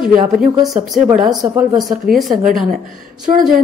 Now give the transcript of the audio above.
व्यापारियों का सबसे बड़ा सफल व सक्रिय संगठन है। स्वर्ण जयंती।